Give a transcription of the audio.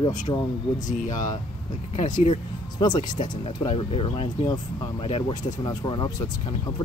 Real strong, woodsy, like kind of cedar. It smells like Stetson. That's what it reminds me of. My dad wore Stetson when I was growing up, so it's kind of comforting.